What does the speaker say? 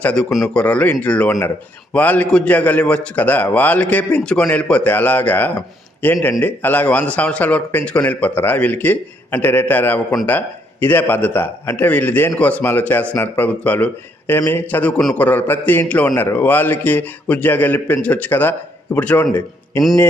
చదువుకున్న కుర్రోళ్ళు ఇంట్లో ఉన్నారు, వాళ్ళకి ఉద్యోగాలు ఇవ్వచ్చు కదా. వాళ్ళకే పెంచుకొని వెళ్ళిపోతే అలాగా ఏంటండి? అలాగ 100 సంవత్సరాల వరకు పెంచుకొని వెళ్ళిపోతారా వీళ్ళకి? అంటే రిటైర్ అవ్వకుండా ఇదే పద్ధత? అంటే వీళ్ళు దేనికోసం అలా చేస్తున్నారు ప్రభుత్వాలు? ఏమి చదువుకున్న కుర్రోళ్ళు ప్రతి ఇంట్లో ఉన్నారు, వాళ్ళకి ఉద్యోగాలు ఇప్పించవచ్చు కదా. ఇప్పుడు చూడండి, ఇన్ని.